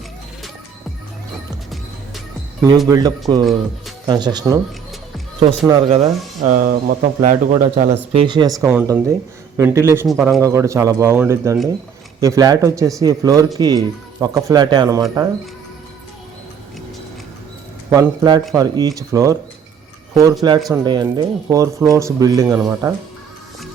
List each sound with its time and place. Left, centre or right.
1.7 s music: centre
2.7 s speech: centre
17.9 s speech: centre
20.7 s speech: centre